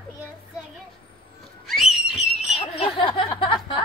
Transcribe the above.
A second.